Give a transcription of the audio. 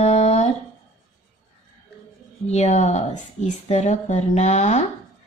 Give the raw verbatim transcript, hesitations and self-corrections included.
Yes, इस तरह करना।